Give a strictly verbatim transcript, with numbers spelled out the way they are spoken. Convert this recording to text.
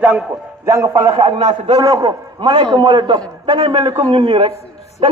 Jàng ko, jàng Falaxi ak Naasi, doyloo ko, malayka moo lay topp. Da ngay mel ni comme ñun nii rek.